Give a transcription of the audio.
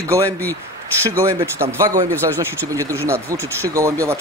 Gołębi, trzy gołębie, czy tam dwa gołębie, w zależności czy będzie drużyna dwu- czy trzy gołębiowa,